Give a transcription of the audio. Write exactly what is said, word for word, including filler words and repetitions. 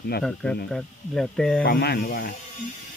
ก็ก็ก็แล้วแต่ ประมาณว่า